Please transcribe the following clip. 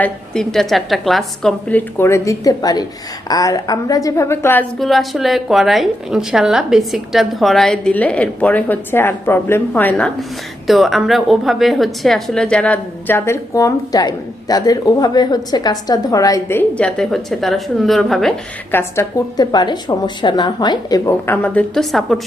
3টা 4টা class complete করে দিতে পারি। আর আমরা যেভাবে ক্লাসগুলো আসলে করাই, ইনশাল্লাহ বেসিকটা ধরায় দিলে এরপরে হচ্ছে আর প্রবলেম হয় না। তো আমরা ওভাবে হচ্ছে আসলে যাদের কম টাইম তাদের ওভাবে হচ্ছে কাজটা ধরাই দেই, যাতে হচ্ছে তারা সুন্দরভাবে কাজটা করতে পারে, সমস্যা না হয়। এবং আমাদের তো সাপোর্ট।